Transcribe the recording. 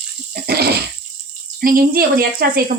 நீங்கள் இஞ்சியை கொஞ்சம் எக்ஸ்ட்ரா சேர்க்கும்.